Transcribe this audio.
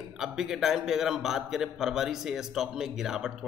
अभी के टाइम पे अगर हम बात करें फरवरी से स्टॉक में गिरावट।